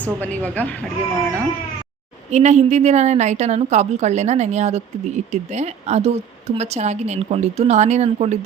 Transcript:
So ಬನ್ನಿ, ಇವಾಗ ಅಡುಗೆ ಮಾಡೋಣ. ಇನ್ನು ಹಿಂದಿನ ದಿನನೇ ನೈಟ ನಾನು ಕಾಬೂಲ್ ಕಡಲೆನ ನೆನೆಯೋದಕ್ಕೆ ಇಟ್ಟಿದ್ದೆ. ಅದು ತುಂಬ ಚೆನ್ನಾಗಿ ನೆನ್ಕೊಂಡಿತ್ತು. ನಾನೇನು ಅಂದ್ಕೊಂಡಿದ್ದೆ.